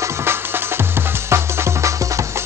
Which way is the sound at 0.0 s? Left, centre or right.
Right.